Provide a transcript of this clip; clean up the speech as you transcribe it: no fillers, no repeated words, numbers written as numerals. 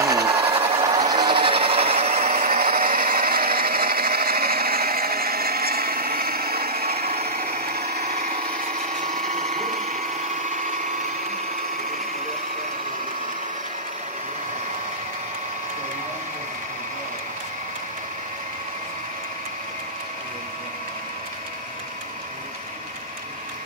So the only place it's gonna go is.